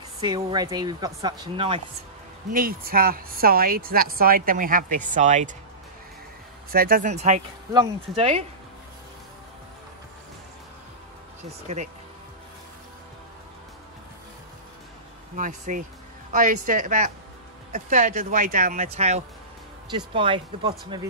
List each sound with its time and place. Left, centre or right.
0.2 s speech: centre
2.5 s a woman's voice: right
6.7 s a woman's voice: right
11.6 s a woman's voice: right
15.3 s a woman's voice: right